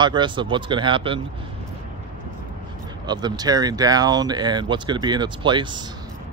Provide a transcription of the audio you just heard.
Progress of what's going to happen, of them tearing down and what's going to be in its place.